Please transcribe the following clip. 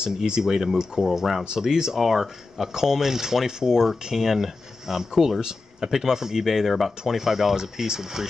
An easy way to move coral around. So these are a Coleman 24 can coolers. I picked them up from eBay. They're about $25 a piece with free